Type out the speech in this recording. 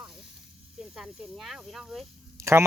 เส้นสั้นเส้นยาวพี่น้องเอ้ย เขา